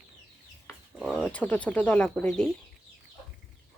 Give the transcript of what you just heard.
ছোট ছোট দলা করে দিই।